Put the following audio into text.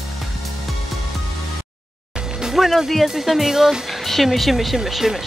Buenos días, mis amigos. Shimmy, shimmy, shimmy, shimmy.